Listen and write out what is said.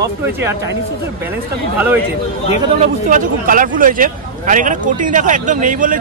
Soft হয়েছে আর Chinese সসের ব্যালেন্সটা খুব ভালো হয়েছে। দেখে তোমরা বুঝতে পারছো খুব কালারফুল হয়েছে। আর এখানে কোটিং দেখো একদম নেই বললে।